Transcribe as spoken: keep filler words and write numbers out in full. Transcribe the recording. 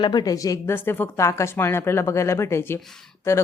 भेटायची. एकदाच ते फक्त आकाश पाळणे आपल्याला बघायला भेटायचे. तर.